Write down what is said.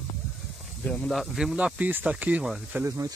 Vimos da pista aqui, mano. Infelizmente.